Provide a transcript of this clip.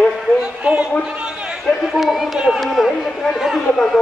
Kevin Dollevoet. Kevin Dollevoet en dan zien we een hele trein van Dumolt aankomen.